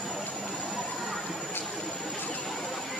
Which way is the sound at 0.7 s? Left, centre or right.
Centre.